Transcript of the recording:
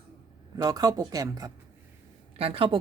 รอเข้าโปรแกรมครับ การเข้าโปร